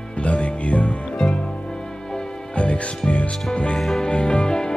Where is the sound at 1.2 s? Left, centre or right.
Left.